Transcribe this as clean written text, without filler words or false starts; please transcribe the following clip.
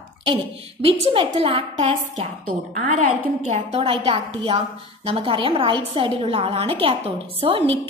ഇനി which metal act as cathode? ആരായിരിക്കും കാത്തോഡായിട്ട് act ചെയ്യുക? നമുക്കറിയാം റൈറ്റ് സൈഡിലുള്ള ആളാണ് കാത്തോഡ്. സോ.